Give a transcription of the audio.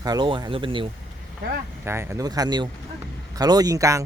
คาโร่อันนู้นเป็นนิว ใช่ปะ ใช่ อันนู้นเป็นคานิว คาโร่ยิงกลาง